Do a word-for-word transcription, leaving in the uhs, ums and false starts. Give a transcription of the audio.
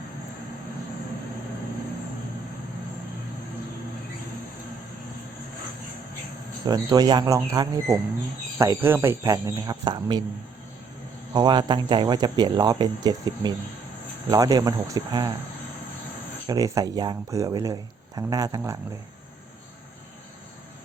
ส่วนตัวยางรองทักนี่ผมใส่เพิ่มไปอีกแผ่นหนึ่งนะครับ สามมิล เพราะว่าตั้งใจว่าจะเปลี่ยนล้อเป็น เจ็ดสิบ มิล ล้อเดิมมัน หกสิบห้า ก็เลยใส่ยางเผื่อไว้เลย ทั้งหน้าทั้งหลังเลย